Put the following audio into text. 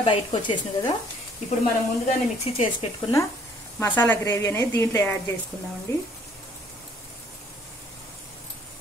బయటకు వచ్చేసింది కదా. ఇప్పుడు మనం ముందుగానే మిక్సీ చేసి పెట్టుకున్న మసాలా గ్రేవీ అనేది దీంట్లో యాడ్ చేసుకుందామండి.